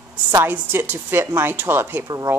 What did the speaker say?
Sized it to fit my toilet paper roll.